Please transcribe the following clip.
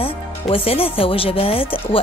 وثلاث وجبات.